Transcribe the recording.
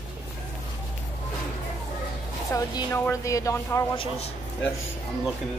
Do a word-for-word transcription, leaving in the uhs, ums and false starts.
So do you know where the Adon Car Wash is? Yes, I'm looking.